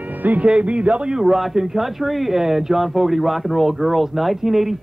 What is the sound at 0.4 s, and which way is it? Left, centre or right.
Speech, right.